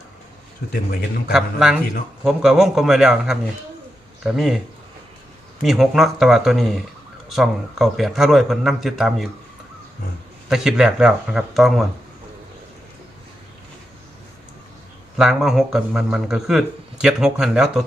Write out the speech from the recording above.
ชุดเต็มก็เห็นน้ำกัน ครับล่าง ที่เนาะ ผมก็วงกลมไว้แล้วนะครับนี่ก็มีหกเนาะแต่ว่าตัวนี้ช่อง98พารวยเพิ่นนำติดตามอยู่ แต่คลิปแรกแล้วนะครับต่องวดล่างมาหกกับมันก็คือ76หันแล้วตัว